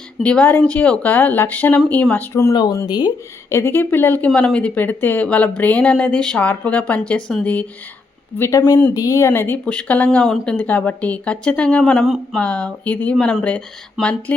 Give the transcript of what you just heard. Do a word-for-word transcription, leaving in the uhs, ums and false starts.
నివారించే ఒక లక్షణం ఈ మష్రూమ్లో ఉంది. ఎదిగే పిల్లలకి మనం ఇది పెడితే వాళ్ళ బ్రెయిన్ అనేది షార్ప్గా పనిచేస్తుంది. విటమిన్ డి అనేది పుష్కలంగా ఉంటుంది కాబట్టి ఖచ్చితంగా మనం ఇది మనం రే మంత్లీ.